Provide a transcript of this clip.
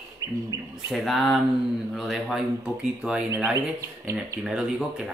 Se dan, lo dejo ahí un poquito ahí en el aire. En el primero digo que la